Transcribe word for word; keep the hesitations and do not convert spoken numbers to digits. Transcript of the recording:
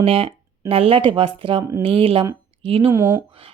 నల్లటి వస్త్రం, నీలం, ఇనుము.